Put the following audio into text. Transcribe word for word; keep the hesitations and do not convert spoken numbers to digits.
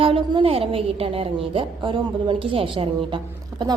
രാവിലെ ഒന്ന് നേരം വൈകിട്ടാണ് ഇറങ്ങിയത്. ഒരു ഒമ്പത് മണിക്ക് ശേഷം ഇറങ്ങിയിട്ടോ. അപ്പം.